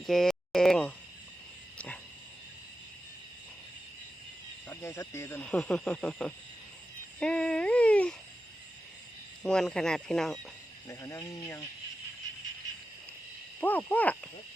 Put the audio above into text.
แยง สัตว์ใหญ่สัตว์เตตัวนี้ เฮ้ย ม่วนขนาดพี่น้อง ในหาแนวนี้ยัง พ่อพ่อ